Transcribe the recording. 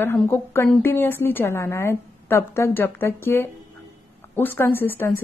हमको कंटिन्यूअसली चलाना है तब तक जब तक ये उस कंसिस्टेंसी।